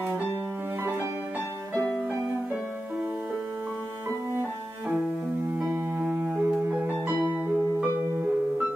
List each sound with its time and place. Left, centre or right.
6.1 s music: right